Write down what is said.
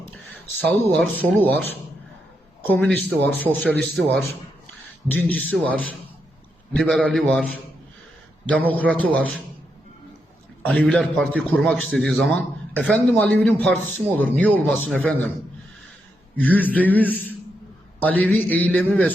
Sağı var, solu var, komünisti var, sosyalisti var, dincisi var, liberali var, demokratı var. Aleviler Parti kurmak istediği zaman efendim Alevi'nin partisi mi olur? Niye olmasın efendim? %100 Alevi eylemi ve